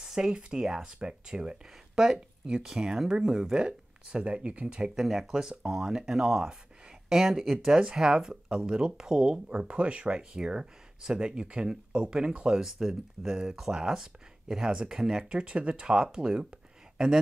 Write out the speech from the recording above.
Safety aspect to it, but you can remove it so that you can take the necklace on and off. And it does have a little pull or push right here so that you can open and close the clasp. It has a connector to the top loop, and then